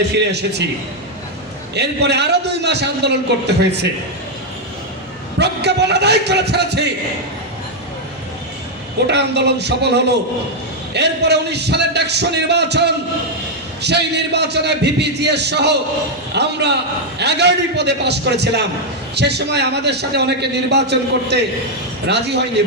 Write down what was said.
ফিরে এসেছি। এরপরে আরো 2 মাস আন্দোলন করতে হয়েছে, প্রজ্ঞাপন আদায় করে ছেড়েছি, কোটা আন্দোলন সফল হলো। এরপরে 19 সালের ডাকসু নির্বাচন, সেই নির্বাচনে ভিপিজিএস সহ আমরা 11টি পদে পাশ করেছিলাম। সে সময় আমাদের সাথে অনেকে নির্বাচন করতে রাজি হয়নি।